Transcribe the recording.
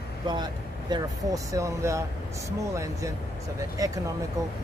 But they're a four-cylinder small engine, so they're economical.